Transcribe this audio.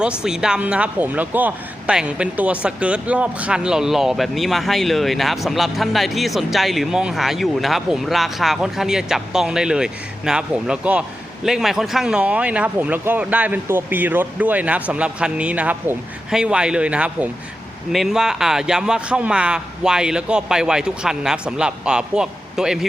รถสีดำนะครับผมแล้วก็แต่งเป็นตัวสเกิร์ตรอบคันหล่อๆ แบบนี้มาให้เลยนะครับสำหรับท่านใดที่สนใจหรือมองหาอยู่นะครับผมราคาค่อนข้างที่จะจับต้องได้เลยนะครับผมแล้วก็เลขไมล์ค่อนข้างน้อยนะครับผมแล้วก็ได้เป็นตัวปีรถด้วยนะครับสำหรับคันนี้นะครับผมให้ไวเลยนะครับผมเน้นว่าย้ำว่าเข้ามาไวแล้วก็ไปไวทุกคันนะครับสำหรับพวกตัว MPV.